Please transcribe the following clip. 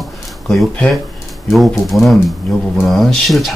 그 옆에 요 부분은 실.